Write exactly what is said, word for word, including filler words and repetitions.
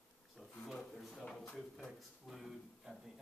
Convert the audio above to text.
So if you look, there's double toothpicks glued at the